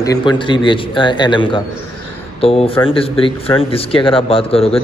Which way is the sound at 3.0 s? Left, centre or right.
Centre.